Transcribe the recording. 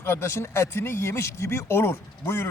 Kardeşin etini yemiş gibi olur buyurur.